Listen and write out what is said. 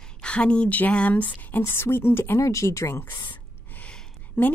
Honey jams, and sweetened energy drinks. Many